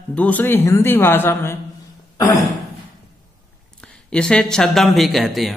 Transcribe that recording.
दूसरी हिंदी भाषा में इसे छद्म भी कहते हैं।